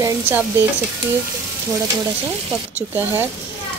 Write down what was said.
Friends, आप देख सकते हैं थोड़ा थोड़ा सा पक चुका है।